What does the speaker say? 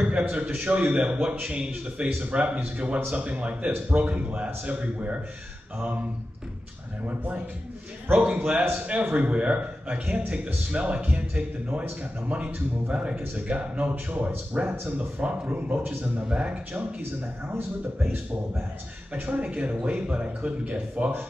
Quick excerpt to show you that what changed the face of rap music. It went something like this. Broken glass everywhere. And I went blank. Broken glass everywhere. I can't take the smell. I can't take the noise. Got no money to move out. I guess I got no choice. Rats in the front room, roaches in the back, junkies in the alleys with the baseball bats. I tried to get away, but I couldn't get far.